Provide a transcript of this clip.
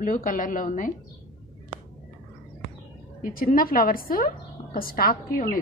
Blue కలర్లో ఉన్నాయి. ఈ చిన్న ఫ్లవర్స్ ఒక స్టాక్కి ఉన్నాయి.